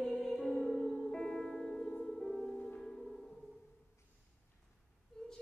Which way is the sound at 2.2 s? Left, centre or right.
Centre.